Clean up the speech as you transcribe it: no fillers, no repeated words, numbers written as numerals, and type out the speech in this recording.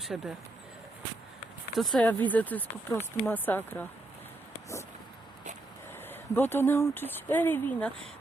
Siebie. To, co ja widzę, to jest po prostu masakra. Bo to nauczycieli wina.